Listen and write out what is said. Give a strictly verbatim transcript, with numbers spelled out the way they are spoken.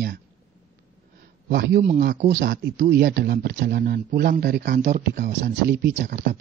Wahyu mengaku saat itu ia dalam perjalanan pulang dari kantor di kawasan Slipi, Jakarta.